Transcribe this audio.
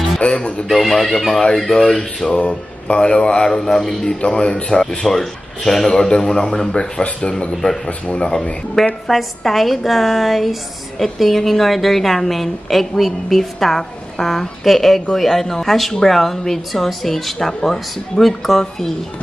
Eh, magandang umaga mga idol. So, pangalawang araw namin dito ngayon sa resort. So, nag-order muna kami ng breakfast doon. Mag-breakfast muna kami. Breakfast tayo, guys. Ito yung in-order namin. Egg with beef tapa. Kay Egoy, ano, hash brown with sausage. Tapos, brewed coffee.